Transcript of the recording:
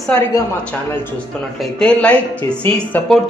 మొదటిసారిగా మా ఛానల్ చూస్తున్నట్లయితే లైక్ చేసి సపోర్ట్.